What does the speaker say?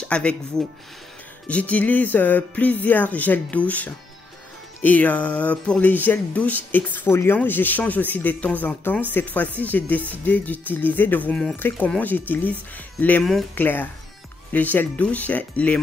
Avec vous. J'utilise plusieurs gels douche. Et pour les gels douche exfoliants, je change aussi de temps en temps. Cette fois-ci, j'ai décidé de vous montrer comment j'utilise Lemon Clair. Le gel douche.